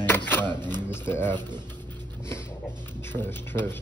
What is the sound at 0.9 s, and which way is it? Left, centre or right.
Speech, centre.